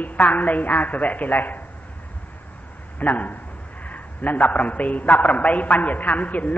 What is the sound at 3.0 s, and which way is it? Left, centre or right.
A woman's voice, left.